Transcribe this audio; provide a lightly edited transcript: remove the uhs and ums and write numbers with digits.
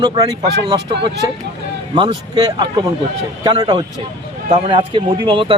বন্যপ্রাণী ফসল নষ্ট করছে, মানুষকে আক্রমণ করছে। কেন এটা হচ্ছে? তার মানে আজকে মোদি মমতা।